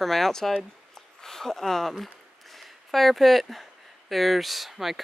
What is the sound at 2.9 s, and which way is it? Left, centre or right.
Speech, centre.